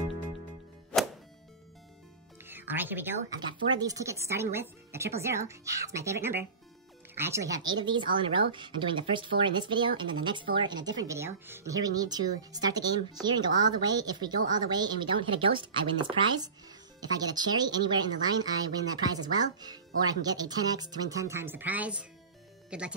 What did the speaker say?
All right, here we go. I've got 4 of these tickets starting with the 000. Yeah, it's my favorite number. I actually have 8 of these all in a row. I'm doing the first 4 in this video and then the next 4 in a different video. And here we need to start the game here and go all the way. If we go all the way and we don't hit a ghost, I win this prize. If I get a cherry anywhere in the line, I win that prize as well. Or I can get a 10x to win 10 times the prize. Good luck to